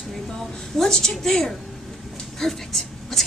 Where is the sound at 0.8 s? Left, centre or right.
Centre.